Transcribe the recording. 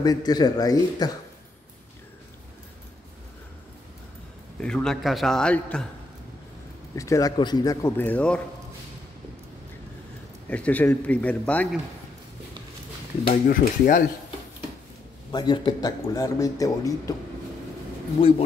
Cerradita. Es una casa alta. Esta es la cocina comedor. Este es el primer baño, el baño social. Baño espectacularmente bonito, muy bonito.